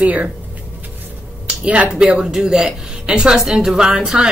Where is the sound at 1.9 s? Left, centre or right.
Centre.